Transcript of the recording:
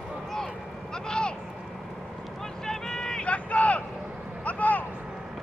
Avance! Jackson! Avance!